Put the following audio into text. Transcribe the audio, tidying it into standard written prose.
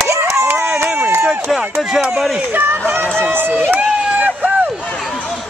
All right, Henry. Good shot. Good shot, buddy.